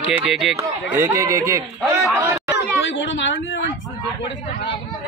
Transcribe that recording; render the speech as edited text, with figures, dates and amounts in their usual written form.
एक एक एक एक एक एक एक.